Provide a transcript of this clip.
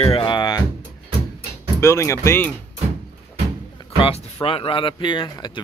Building a beam across the front right up here at the